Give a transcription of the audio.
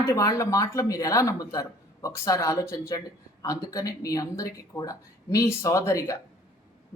వాళ్ళ మాటలు మీరు ఎలా నమ్ముతారు? ఒకసారి ఆలోచించండి. అందుకనే మీ అందరికీ కూడా మీ సోదరిగా.